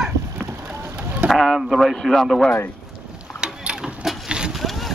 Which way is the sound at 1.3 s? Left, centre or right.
Centre.